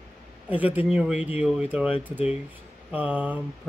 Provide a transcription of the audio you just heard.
I got the new radio, it arrived today.